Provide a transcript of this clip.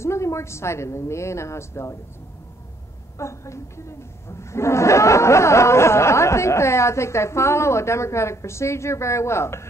There's nothing more exciting than the A&M House of Delegates. Oh, are you kidding? No, I think they follow a democratic procedure very well.